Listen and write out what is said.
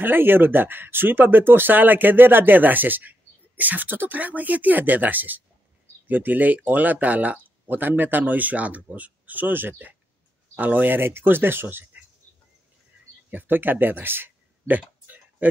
Καλά, γέροντα, σου είπαμε τόσα άλλα και δεν αντέδρασες. Σε αυτό το πράγμα γιατί αντέδρασες; Διότι λέει όλα τα άλλα όταν μετανοήσει ο άνθρωπος σώζεται. Αλλά ο αιρετικός δεν σώζεται. Γι' αυτό και αντέδρασε. Ναι.